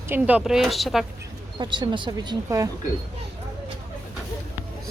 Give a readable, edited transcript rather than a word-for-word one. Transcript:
Dzień dobry, jeszcze tak patrzymy sobie, dziękuję. Okej.